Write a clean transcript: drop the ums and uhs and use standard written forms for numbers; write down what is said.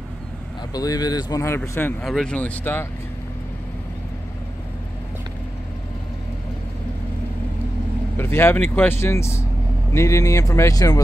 I believe it is 100% originally stock. But if you have any questions, need any information, would